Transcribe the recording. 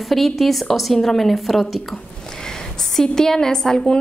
Nefritis o síndrome nefrótico. Si tienes algún